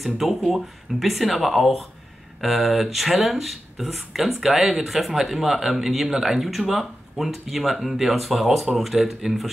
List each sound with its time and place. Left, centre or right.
0.0 s speech: centre